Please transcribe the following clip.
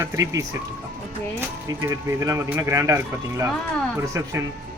Three piece set இருக்கா? Okay. Three piece set இதெல்லாம் பார்த்தீங்கன்னா கிராண்டாக இருக்கு பார்த்தீங்களா? ஒரு ரிசப்ஷன்.